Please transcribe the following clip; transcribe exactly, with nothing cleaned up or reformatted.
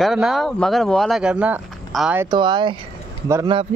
करना मगर वो वाला करना, आए तो आए वरना अपनी।